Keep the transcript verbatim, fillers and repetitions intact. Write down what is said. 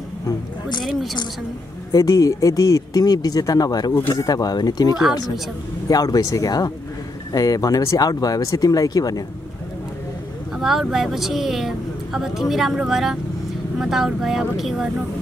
ऊ धेरै मिल्छ मसँग। यदि यदि तिमी विजेता नभएर ऊ विजेता भयो भने तिमी के गर्छौ? ए आउट भइसक्यो हो? ए भनेपछि आउट भएपछि तिमीलाई के भन्यो? अब आउट भएपछि अब तिमी राम्रो गर, म त आउट भएँ, अब के गर्नु।